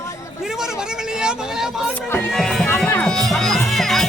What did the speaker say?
இருவரும் வரவில்லையே மகளே. அம்மா, அம்மா.